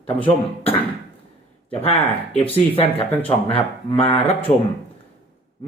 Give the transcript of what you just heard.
ท่านผู้ชม จะพา FC แฟนคลับทั้งช่องนะครับ มารับชม